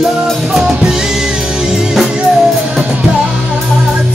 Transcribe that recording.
Love for me, yes, God.